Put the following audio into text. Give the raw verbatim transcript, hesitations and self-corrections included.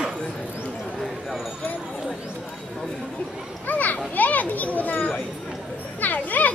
那哪撅着屁股呢？哪撅？